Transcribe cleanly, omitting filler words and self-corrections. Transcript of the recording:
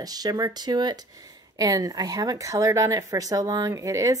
A shimmer to it, and I haven't colored on it for so long. It is